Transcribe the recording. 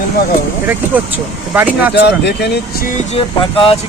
এটা কি করছো? বাড়ি মারছো কেন? এটা দেখে নিচ্ছি যে পাকা আছে।